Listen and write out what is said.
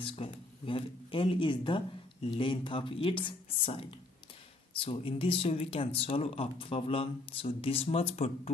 Square, where L is the length of its side. So in this way we can solve a problem. So this much for.